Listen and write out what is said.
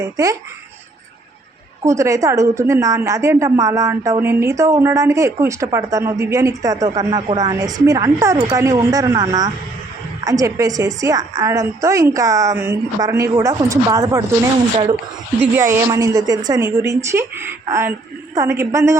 అయితే కూతురు అయితే అడుగుతుంది నాన్న, అదేంటమ్మా అలా అంటావు, నేను నీతో ఉండడానికే ఎక్కువ ఇష్టపడతాను దివ్య నిఖితతో కన్నా కూడా అనేసి. మీరు అంటారు కానీ ఉండరు నాన్న అని చెప్పేసేసి అనడంతో ఇంకా భరణి కూడా కొంచెం బాధపడుతూనే ఉంటాడు. దివ్య ఏమనిందో తెలుసా నీ గురించి, తనకి ఇబ్బందిగా.